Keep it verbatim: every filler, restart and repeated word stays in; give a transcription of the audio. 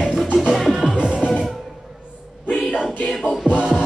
Put you down. We don't give a what.